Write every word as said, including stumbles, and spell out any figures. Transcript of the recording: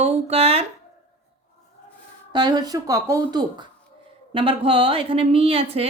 ঔকার তয় হস্য ক, কৌতুক। নাম্বার ঘ, এখানে মি আছে।